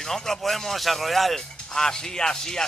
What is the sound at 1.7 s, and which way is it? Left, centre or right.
Speech, centre.